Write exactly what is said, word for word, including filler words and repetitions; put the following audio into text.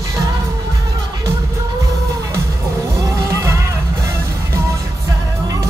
无法克制，不去在乎。